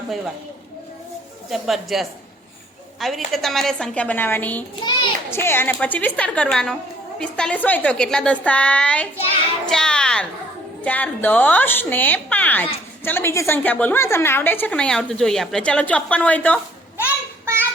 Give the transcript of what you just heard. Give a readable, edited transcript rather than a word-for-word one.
ભાઈ વાહ, જબરજસ્ત. આવી રીતે તમારે સંખ્યા બનાવવાની છે અને પછી વિસ્તાર કરવાનો. 45 હોય તો કેટલા દસ થાય? ચાર. ચાર 10 ને 5. ચલો, બીજી સંખ્યા બોલો. હા, તમને આવડે છે કે નહીં આવડતું જોઈએ આપણે. ચલો, 54 હોય તો?